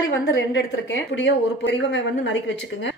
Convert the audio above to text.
வந்து 2 எடுத்திருக்கேன். இப்படியே ஒரு பெரிய வெங்காயம் வந்து நறுக்கி வச்சுக்கோங்க.